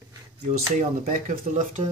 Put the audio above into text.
You'll see on the back of the lifter